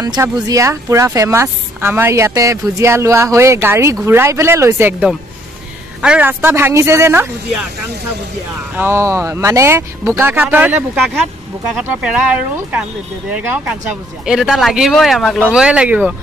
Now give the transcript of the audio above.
কাঞ্চা ভুজিয়া পুৰা ফেমাছ আমাৰ ইয়াতে। ভুজিয়া লোৱা হৈ গাড়ী ঘূৰাই পেলাই লৈছে একদম। আৰু ৰাস্তা ভাঙিছে যে ন? অ, মানে বোকাখাতৰ, বোকাখাতৰ পেৰা আৰু দেৰগাঁও কাঞ্চা ভুজিয়া, এই দুটা লাগিবই আমাক, ল'বই লাগিব।